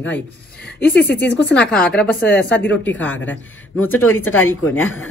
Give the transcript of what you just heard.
आई। इसी इसी चीज कुछ ना खा करे, बस सादी रोटी खा करे, नो चटोरी चटारी को ना।